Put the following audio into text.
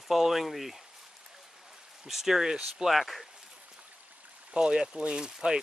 Following the mysterious black polyethylene pipe.